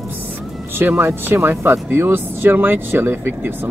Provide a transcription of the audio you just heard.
Ce mai, frate, eu sunt cel mai cel, efectiv, sunt.